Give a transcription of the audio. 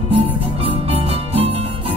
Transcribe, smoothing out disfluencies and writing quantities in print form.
(no speech)